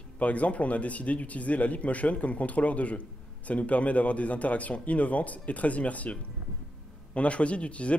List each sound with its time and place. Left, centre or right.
0.2 s speech: left
7.2 s speech: left